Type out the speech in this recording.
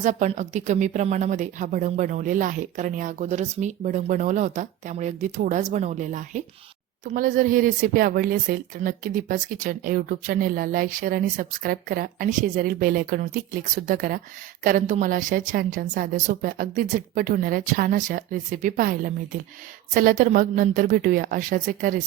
आज आपण अगदी कमी प्रमाणामध्ये हा भडंग बनवलेला आहे, कारण या अगोदरच मी भडंग बनवला होता, त्यामुळे अगदी थोडाच बनवलेला आहे. तुम्हाला जर ही रेसिपी आवडली असेल तर नक्की दीपाज किचन या यूट्यूब चॅनेलला लाईक, शेअर आणि सबस्क्राईब करा आणि शेजारील बेल आयकॉनवरती क्लिकसुद्धा करा, कारण तुम्हाला अशा छान छान साध्या सोप्या अगदी झटपट होणाऱ्या छान अशा रेसिपी पाहायला मिळतील. चला तर मग नंतर भेटूया अशाच एका रेसिपी.